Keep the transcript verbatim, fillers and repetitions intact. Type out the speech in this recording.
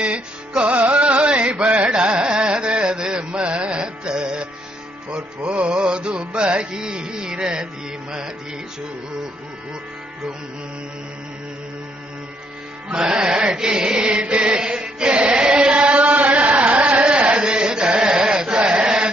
கோய்படாதது மத்த பொற்போது பகீரதி மதிசூடும் மட்டிட்டு கேளவொணாதது.